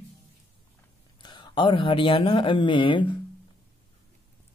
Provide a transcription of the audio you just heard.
और हरियाणा में।